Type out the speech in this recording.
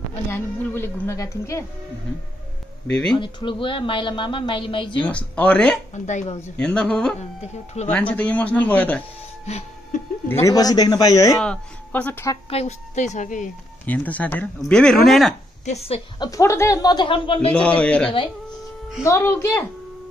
अनि हामी बुलबुले घुम्न गएको थियौँ के। बेबी। अनि ठुलो बुवा, माइला मामा, माइली माइजू। अरे अनि दाइ भाउजू। हेर्दा फुपू। देख्यौ ठुलो मान्छे त इमोसनल भयो त। धेरै पछि देख्न पाइयो है। कस्तो ठ्याक्कै उस्तै छ कि। हेर्न त साथीहरू, बेबी रुने होइन। त्यसै फोटो नदेखाउनु पर्ने। ल हेर। भाइ नरौ क्या।